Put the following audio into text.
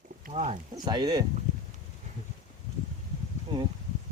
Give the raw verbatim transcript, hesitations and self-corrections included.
ว้าย มันใสเด้ นี่